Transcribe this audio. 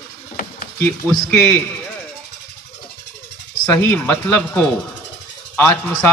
कि उसके सही मतलब को आत्मसात।